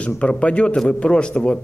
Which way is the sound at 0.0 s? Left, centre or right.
Left.